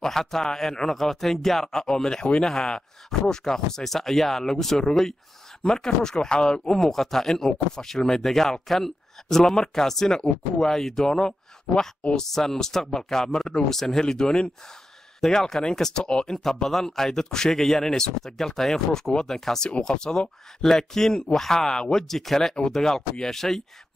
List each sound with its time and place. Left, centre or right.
0.0 s speech: centre
12.2 s speech: centre
16.6 s speech: centre